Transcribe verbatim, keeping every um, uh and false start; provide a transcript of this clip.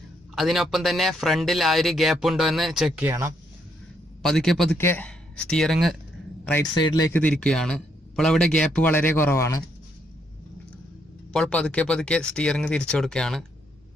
അതിനൊപ്പം തന്നെ ഫ്രണ്ടിൽ ആ ഒരു ഗ്യാപ്പ് ഉണ്ടോ എന്ന് ചെക്ക് ചെയ്യണം. പതുക്കെ പതുക്കെ സ്റ്റിയറിങ് റൈറ്റ് സൈഡിലേക്ക് തിരിക്കുകയാണ്. ഇപ്പോൾ അവിടെ ഗ്യാപ്പ് വളരെ കുറവാണ്. ഇപ്പോൾ പതുക്കെ പതുക്കെ സ്റ്റിയറിങ് തിരിച്ചു കൊടുക്കുകയാണ്.